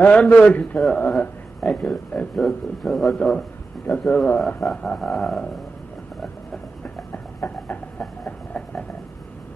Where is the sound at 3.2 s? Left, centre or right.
Centre.